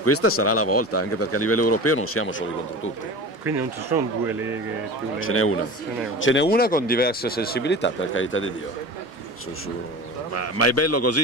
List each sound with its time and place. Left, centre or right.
0.0 s speech: left
3.4 s speech: centre
5.2 s speech: left
10.3 s a man's voice: left